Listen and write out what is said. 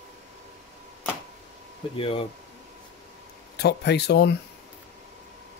Put your top piece on.